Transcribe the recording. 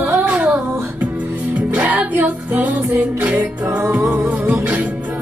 Grab your things and get gone.